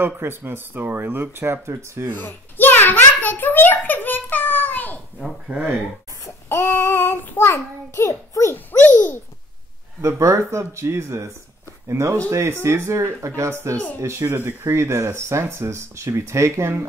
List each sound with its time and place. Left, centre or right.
0.0 s speech: right
2.1 s a child's voice: left
5.5 s speech: right
6.5 s a child's voice: left
8.7 s a child's voice: left
10.0 s speech: right